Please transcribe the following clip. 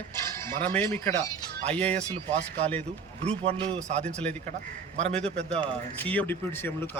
మనమేమి ఇక్కడ ఐఏఎస్లు పాస్ కాలేదు, గ్రూప్ 1లు సాధించలేదు. ఇక్కడ మనమేదో పెద్ద సీఎం, డిప్యూటీ సీఎంలు.